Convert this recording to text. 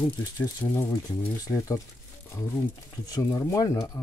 Грунт, естественно, выкину. Если этот грунт, тут все нормально, а